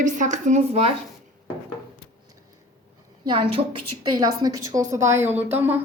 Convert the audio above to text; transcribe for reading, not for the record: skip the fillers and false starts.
Bir saksımız var. Yani çok küçük değil aslında, küçük olsa daha iyi olurdu ama.